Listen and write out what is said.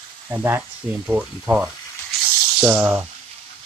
And that's the important part. So.